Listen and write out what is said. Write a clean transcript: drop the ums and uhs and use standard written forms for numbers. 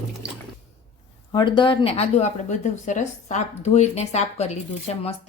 હળદર ને આદુ આપણે બધું સરસ સાફ ધોઈને સાફ કરી લીધું છે મસ્ત.